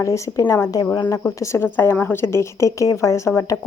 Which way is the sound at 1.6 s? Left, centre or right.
Left.